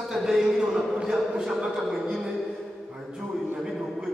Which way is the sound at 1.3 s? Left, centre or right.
Centre.